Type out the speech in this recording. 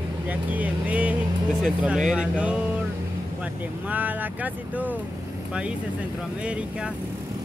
De aquí de México, de Centroamérica, Salvador, Guatemala, casi todos países de Centroamérica.